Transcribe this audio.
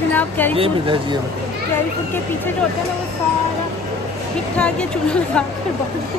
जनाब ये मिला जी हमें। कैरीफुर के पीछे जो होता है ना वो सारा ठीक ठाक ये चूना लगा कर।